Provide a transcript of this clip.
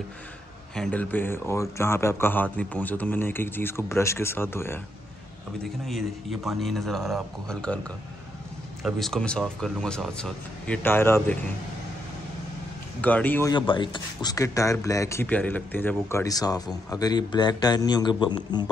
Handle पे और जहाँ पे आपका हाथ नहीं पहुँचा, तो मैंने एक एक चीज़ को ब्रश के साथ धोया है। अभी देखें ना, ये पानी नज़र आ रहा है आपको हल्का हल्का। अभी इसको मैं साफ़ कर लूँगा साथ साथ। ये टायर आप देखें, गाड़ी हो या बाइक, उसके टायर ब्लैक ही प्यारे लगते हैं जब वो गाड़ी साफ़ हो। अगर ये ब्लैक टायर नहीं होंगे।